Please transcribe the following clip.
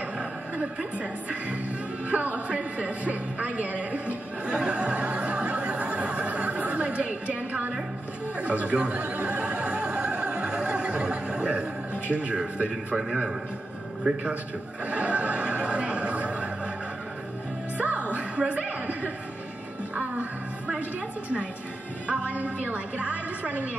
I'm a princess. Oh, a princess. I get it. This is my date, Dan Connor. How's it going? Oh, yeah, Ginger, if they didn't find the island. Great costume. Thanks. So, Roseanne. Why aren't you dancing tonight? Oh, I didn't feel like it. I'm just running the